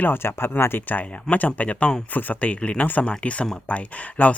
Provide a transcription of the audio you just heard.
เราจะพัฒนาจิตใจเนี่ยไม่จำเป็นจะต้องฝึกสติหรือนั่งสมาธิเสมอไป เรา